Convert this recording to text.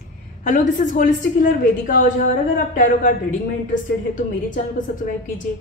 Hello, this is holistic healer Vedika Ojha, और अगर आप tarot card reading में इंटरेस्टेड है तो मेरे चैनल को सब्सक्राइब कीजिए।